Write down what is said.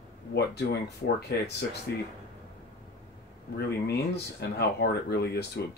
What doing 4K at 60 really means and how hard it really is to obtain.